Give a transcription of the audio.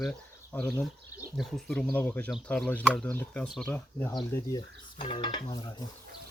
Ve arının nüfus durumuna bakacağım. Tarlacılar döndükten sonra ne halde diye. Bismillahirrahmanirrahim.